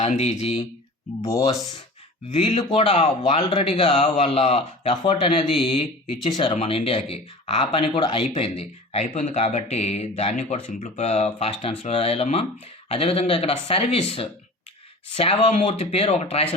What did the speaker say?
గాంధీజీ, బోస్ వీళ్ళు కూడా ఆల్రెడీగా వాళ్ళ ఎఫర్ట్ అనేది ఇచ్చేసారు మన ఇండియాకి. ఆ పని కూడా అయిపోయింది కాబట్టి దాన్ని కూడా సింపుల్ పాస్ట్ టెన్స్లో రాయాలమ్మా. అదేవిధంగా ఇక్కడ సర్వీస్, సేవామూర్తి పేరు ఒకటి రాసి.